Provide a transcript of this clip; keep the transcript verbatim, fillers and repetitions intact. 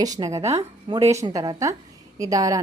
వేసిన కదా, మూడు వేసిన తర్వాత ఈ దారాన్ని.